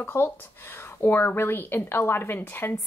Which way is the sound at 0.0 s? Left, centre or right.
Left.